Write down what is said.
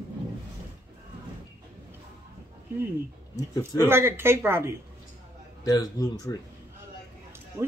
You can feel It's like a cake brownie. That is gluten free.